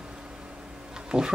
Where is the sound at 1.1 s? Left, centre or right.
Right.